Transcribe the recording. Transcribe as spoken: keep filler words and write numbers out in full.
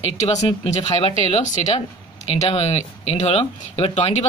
Eighty percent যে ফাইবারটা এলো সেটা এন্টার এন্ড হলো। এবার টোয়েন্টি।